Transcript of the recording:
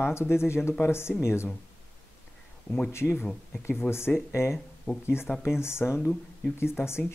Desejando para si mesmo. O motivo é que você é o que está pensando e o que está sentindo.